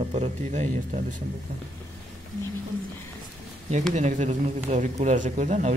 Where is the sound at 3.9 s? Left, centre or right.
Right.